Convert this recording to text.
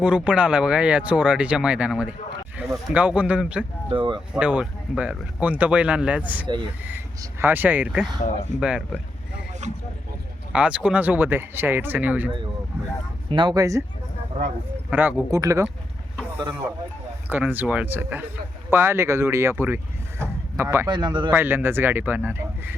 गुरु पण आला बघा या चोराडीच्या मैदानामध्ये. गाव कोणतं तुमचं? ढवळ. बर बर. कोणतं बैल आणलं आज? हा शाहीर का? बर बर. आज कोणासोबत आहे शाहीरचं नियोजन? नाव काय? राघू. राघू. कुठलं गाव? करंजवाळचं का? पाहिले का जोडी यापूर्वी? हा, पहिल्यांदाच गाडी पाहणार आहे.